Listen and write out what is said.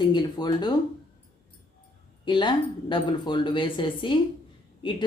Single fold, ఇలా double fold వేసేసి ఇటు.